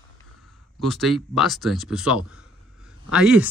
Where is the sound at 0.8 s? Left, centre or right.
Centre.